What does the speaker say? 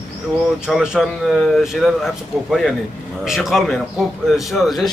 O çalışan şeyler hepsi kopar yani. Bir şey kalmıyor yani. Sadece.